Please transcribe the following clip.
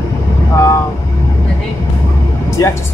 Yeah, just.